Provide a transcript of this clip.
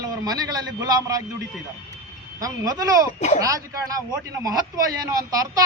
ಕೆಲವರು ಮನೆಗಳಲ್ಲಿ ಗುಲಾಮರಾಗಿ ದುಡಿತಿದ್ದಾರೆ. ನಮ್ಗೆ ಮೊದಲು ರಾಜಕಾರಣ, ಓಟಿನ ಮಹತ್ವ ಏನು ಅಂತ ಅರ್ಥ.